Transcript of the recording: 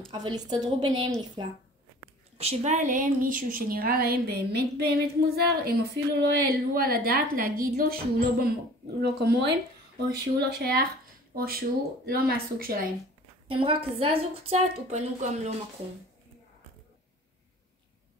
אבל הסתדרו ביניהם נפלא. כשבא אליהם מישהו שנראה להם באמת באמת מוזר, הם אפילו לא העלו על הדעת להגיד לו שהוא לא כמוהם, או שהוא לא שייך, או שהוא לא מהסוג שלהם. הם רק זזו קצת ופנו גם לו מקום.